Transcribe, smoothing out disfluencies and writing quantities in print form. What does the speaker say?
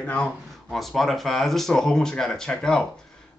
Now on Spotify. There's still a whole bunch I gotta check out.